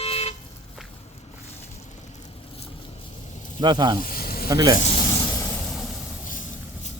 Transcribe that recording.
ഇതാ സാധനം കണ്ടില്ലേ?